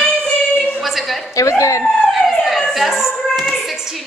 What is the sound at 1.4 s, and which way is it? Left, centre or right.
Speech, left.